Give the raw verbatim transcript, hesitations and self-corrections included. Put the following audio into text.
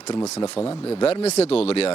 Arttırmasına falan. E, Vermese de olur yani.